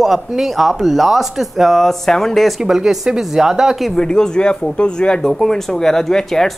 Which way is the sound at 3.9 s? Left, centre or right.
Centre.